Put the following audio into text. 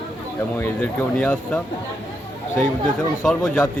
এবং এদেরকেও নিয়ে আসতাম সেই উদ্দেশ্যে, এবং সর্বজাতি।